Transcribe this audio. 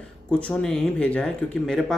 कुछों ने ही भेजा है, क्योंकि मेरे पास।